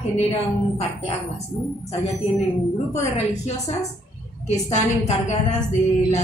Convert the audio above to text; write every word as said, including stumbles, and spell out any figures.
Genera un parteaguas, ¿no? O sea, ya tiene un grupo de religiosas que están encargadas de la